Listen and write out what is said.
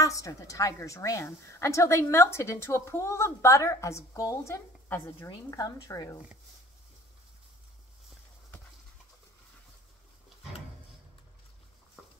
Faster the tigers ran until they melted into a pool of butter as golden as a dream come true.